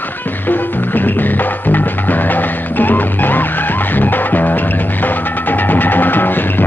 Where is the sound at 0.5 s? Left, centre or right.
Left.